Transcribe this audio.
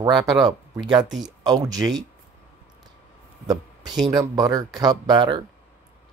Wrap it up. We got the OG, the peanut butter cup batter.